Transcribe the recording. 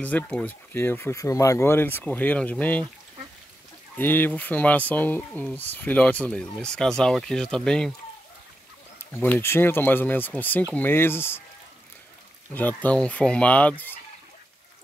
Depois, porque eu fui filmar agora, eles correram de mim. E vou filmar só os filhotes mesmo. Esse casal aqui já tá bem bonitinho, tá mais ou menos com 5 meses. Já estão formados.